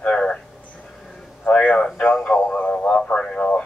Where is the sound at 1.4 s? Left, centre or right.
Left.